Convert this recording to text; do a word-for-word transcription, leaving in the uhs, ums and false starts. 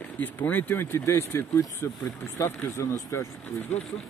Изпълнителните действия, които са предпоставка за настоящото производство,